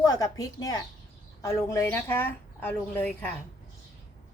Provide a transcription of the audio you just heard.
วกับพริกเนี่ย เอาลงเลยนะคะ เอาลงเลยค่ะ